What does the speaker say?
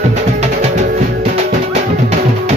(no speech)